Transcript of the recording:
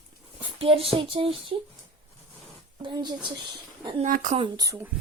W pierwszej części będzie coś na końcu.